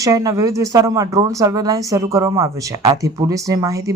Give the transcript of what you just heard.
શહેરના વિવિધ વિસ્તારોમાં ડ્રોન સર્વેલન્સ શરૂ કરવામાં આવ્યું છે. આથી પોલીસને માહિતી.